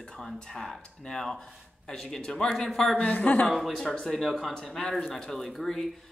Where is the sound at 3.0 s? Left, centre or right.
Left.